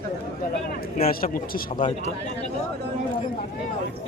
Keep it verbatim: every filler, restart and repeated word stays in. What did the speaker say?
ন্যাচটা করছে সাদা হয়তো।